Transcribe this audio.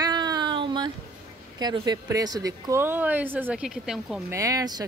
Calma. Quero ver preço de coisas. Aqui que tem um comércio.